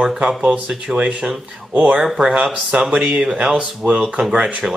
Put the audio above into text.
Couple situation, or perhaps somebody else will congratulate.